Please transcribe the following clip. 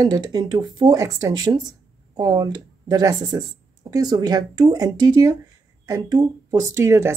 Into four extensions called the recesses. Okay, so we have two anterior and two posterior.